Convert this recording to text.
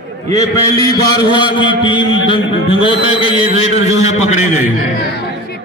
ये पहली बार हुआ कि टीम डंगोटा के ये रेडर जो है पकड़े गए।